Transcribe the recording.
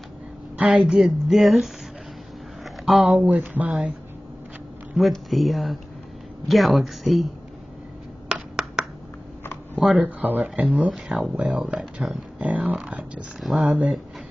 I did this all with the Galaxy watercolor, and look how well that turned out. I just love it.